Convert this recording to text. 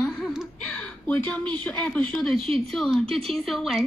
我照秘书 App 说的去做，就轻松完。